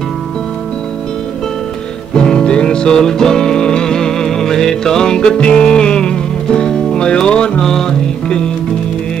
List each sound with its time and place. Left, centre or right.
2.1 s music: centre
7.6 s music: centre